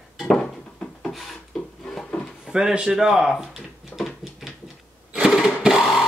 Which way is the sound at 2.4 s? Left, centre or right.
Centre.